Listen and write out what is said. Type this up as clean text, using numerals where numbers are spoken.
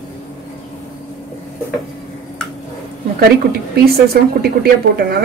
கறி குட்டி பீசஸ்லாம் குட்டி குட்டியாக போட்டனால.